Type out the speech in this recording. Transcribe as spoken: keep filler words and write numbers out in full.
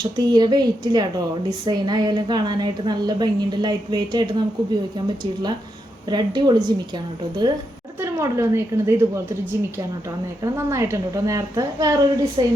പക്ഷെ തീരെ വെയിറ്റ് ഇല്ല കേട്ടോ. ഡിസൈൻ ആയാലും കാണാനായിട്ട് നല്ല ഭംഗിയുണ്ട്. ലൈറ്റ് വെയിറ്റ് ആയിട്ട് നമുക്ക് ഉപയോഗിക്കാൻ പറ്റിയിട്ടുള്ള ഒരു അടിപൊളി ജിമിക്കാണ് കേട്ടോ ഇത്. അടുത്തൊരു മോഡൽ വന്നേക്കണത് ഇതുപോലത്തെ ഒരു ജിമിക്കാണ് കേട്ടോ വന്നേക്കണത്. നന്നായിട്ടുണ്ട് കേട്ടോ. നേരത്തെ വേറൊരു ഡിസൈൻ.